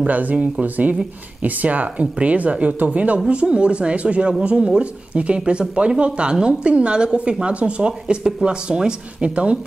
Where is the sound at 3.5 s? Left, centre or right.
Right.